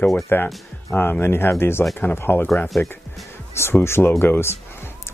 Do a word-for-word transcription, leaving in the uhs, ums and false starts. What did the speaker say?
Go with that. Um, then you have these like kind of holographic swoosh logos.